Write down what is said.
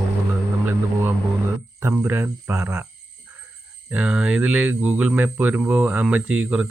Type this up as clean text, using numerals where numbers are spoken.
നമ്മളിന്ന് പോകാൻ പോകുന്നത് തമ്പുരാൻ പാറ. ഇതിൽ ഗൂഗിൾ മാപ്പ് വരുമ്പോൾ അമ്മച്ചി കുറച്ച്.